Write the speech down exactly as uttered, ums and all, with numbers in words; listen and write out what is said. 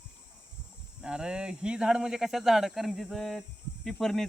अरे ही झाड म्हणजे कशाचं झाड? करंजीचं, पिपरणीचं.